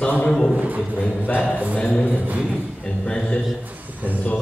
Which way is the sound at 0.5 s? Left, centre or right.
Right.